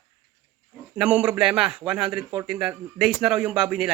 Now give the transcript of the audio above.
Namumroblema. 114 days na raw yung baboy nila.